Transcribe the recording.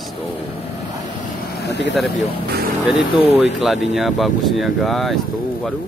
Tuh. Nanti kita review. Jadi tuh keladinya bagusnya guys. Tuh, waduh.